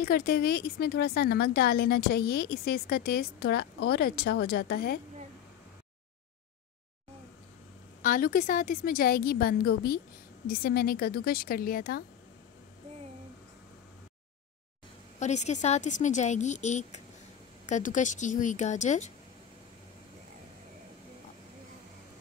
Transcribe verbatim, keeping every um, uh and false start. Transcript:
करते हुए इसमें थोड़ा सा नमक डाल लेना चाहिए, इससे इसका टेस्ट थोड़ा और अच्छा हो जाता है। आलू के साथ इसमें जाएगी बंद गोभी, जिसे मैंने कद्दूकश कर लिया था, और इसके साथ इसमें जाएगी एक कद्दूकश की हुई गाजर।